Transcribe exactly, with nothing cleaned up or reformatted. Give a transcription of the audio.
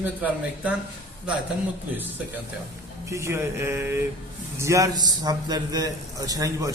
Hizmet vermekten zaten mutluyuz. Sıkıntı yok. Peki e, diğer semtlerde herhangi bir